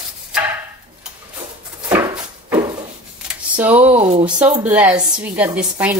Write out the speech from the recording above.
So blessed we got this pineapple.